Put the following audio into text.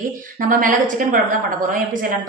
நம்ம மிளகு சிக்கன் குழம்பு தான் பண்ண போகிறோம். எப்படி செய்யலாம்னு.